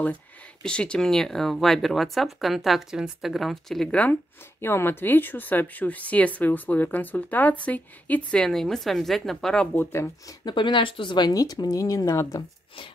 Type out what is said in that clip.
Пишите мне в Viber, WhatsApp, ВКонтакте, в Instagram, в Telegram. Я вам отвечу, сообщу все свои условия консультаций и цены. И мы с вами обязательно поработаем. Напоминаю, что звонить мне не надо.